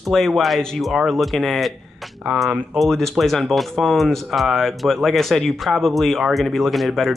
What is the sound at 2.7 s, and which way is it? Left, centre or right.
Speech, centre.